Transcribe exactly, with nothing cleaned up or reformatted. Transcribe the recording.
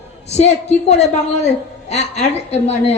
সে কি করে বাংলাদেশ মানে।